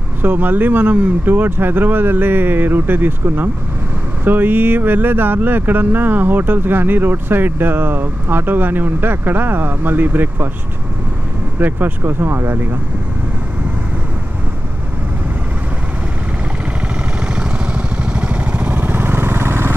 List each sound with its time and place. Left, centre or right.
0.2 s speech: right
11.6 s speech: right
17.4 s vehicle: centre; by 19.7 s right